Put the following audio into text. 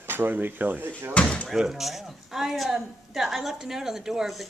Troy, meet Kelly. Hey, Kelly. Good. I left a note on the door, but.